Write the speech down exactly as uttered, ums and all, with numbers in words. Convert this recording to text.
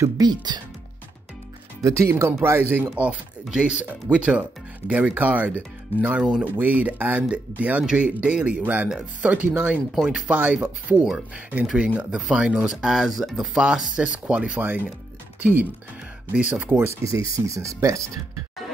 To beat. The team comprising of Jace Witter, Gary Card, Naron Wade and DeAndre Daly ran thirty-nine point five four, entering the finals as the fastest qualifying team. This, of course, is a season's best.